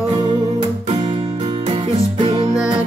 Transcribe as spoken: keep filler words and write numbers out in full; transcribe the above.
It's been that.